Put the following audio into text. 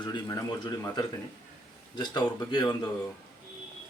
ಜೋಡಿ, ಮೇಡಮ್ ಅವ್ರ ಜೋಡಿ ಮಾತಾಡ್ತೀನಿ. ಜಸ್ಟ್ ಅವ್ರ ಬಗ್ಗೆ ಒಂದು.